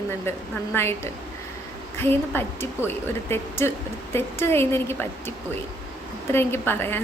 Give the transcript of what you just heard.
നന്നായിട്ട്. കയ്യിൽ നിന്ന് പറ്റിപ്പോയി, ഒരു തെറ്റ് കയ്യിൽ നിന്ന് എനിക്ക് പറ്റിപ്പോയി, അത്ര എനിക്ക് പറയാൻ.